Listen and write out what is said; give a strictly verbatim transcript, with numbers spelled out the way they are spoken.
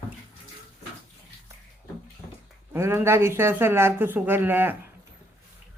അതിലെന്താ വിശേഷം? എല്ലാവർക്കും സുഖമല്ലേ?